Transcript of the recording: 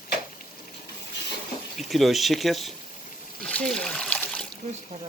1 kilo şeker. Şey var. Göz.